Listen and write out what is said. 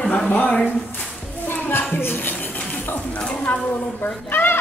Not mine. Not yours. Oh, no. You can have a little birthday.